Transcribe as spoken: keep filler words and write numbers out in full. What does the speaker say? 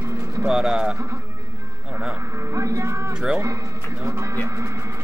But, uh, I don't know. Drill? No? Yeah.